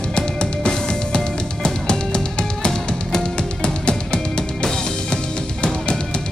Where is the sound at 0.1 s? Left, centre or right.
Left.